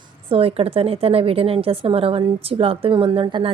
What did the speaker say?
So ఇక్కడితోనైతే నా వీడియోని end చేసిన. మరో మంచి బ్లాగ్తో మీ ముందుంటాను.